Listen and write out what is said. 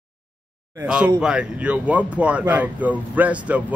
So, right, you're one part of the rest of